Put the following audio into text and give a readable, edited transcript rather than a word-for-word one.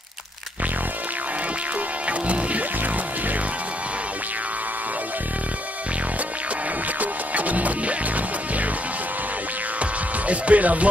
It's been a